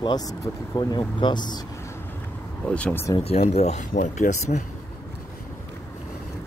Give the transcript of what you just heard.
Klasik, dva konja u kasi. Ovdje ćemo snimiti jedan deo moje pjesme.